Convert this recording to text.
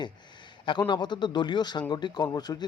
এখন আপাতত দলীয় সাংগঠনিক কর্মসূচি।